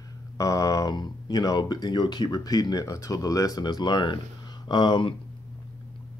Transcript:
And you'll keep repeating it until the lesson is learned.